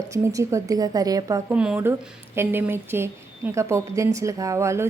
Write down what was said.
పచ్చిమిర్చి, కొద్దిగా కరివేపాకు, 3 ఎండుమిర్చి, ఇంకా పోపు దినుసులు కావాలి.